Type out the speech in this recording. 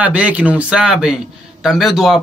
B que não sabem, também do.